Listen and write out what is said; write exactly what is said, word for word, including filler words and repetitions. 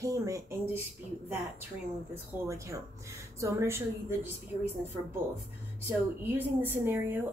Payment and dispute that to remove this whole account. So I'm gonna show you the dispute reasons for both. So using the scenario.